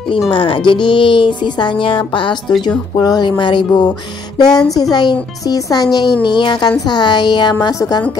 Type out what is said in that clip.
5. Jadi sisanya pas 75.000. Dan sisanya ini akan saya masukkan ke